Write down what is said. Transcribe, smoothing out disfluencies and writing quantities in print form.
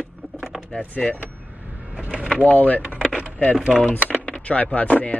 That's it. Wallet, headphones, tripod stand.